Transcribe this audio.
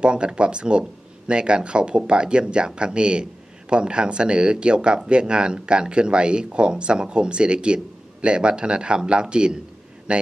ປ້ອງກັນຄວາມສະຫງົບ ໃນການເຂົ້າພົບປະຢ້ຽມຢາມຄັ້ງນີ້, ພ້ອມທັງສະເໜີກ່ຽວກັບວຽກງານການເຄື່ອນໄຫວຂອງສະມາຄົມເສດຖະກິດ ແລະ ວັດທະນະທຳລາວ-ຈີນ ໃນ